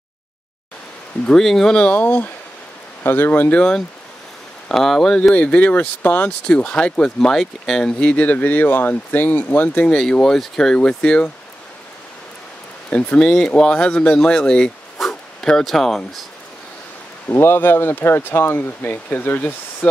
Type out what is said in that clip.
Greetings one and all. How's everyone doing? I want to do a video response to Hike with Mike, and he did a video on one thing that you always carry with you. And for me, while it hasn't been lately, pair of tongs. Love having a pair of tongs with me because they're just